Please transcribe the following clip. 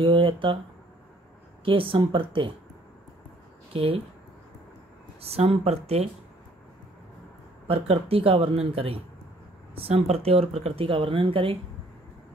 के संप्रत्यय प्रकृति का वर्णन करें। संप्रत्यय और प्रकृति का वर्णन करें।